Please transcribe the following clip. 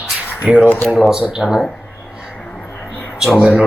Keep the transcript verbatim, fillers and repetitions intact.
European ക്ലോസറ്റാണ്. ചുമരിനോട്.